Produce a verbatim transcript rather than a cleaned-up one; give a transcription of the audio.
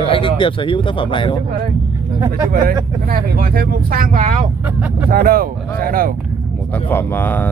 Anh Đinh Tiệp sở hữu tác phẩm này đúng không? Vào đây. Vào đây. Cái này phải gọi thêm ông Sang vào. Sang đâu? Sang đâu? Một tác phẩm.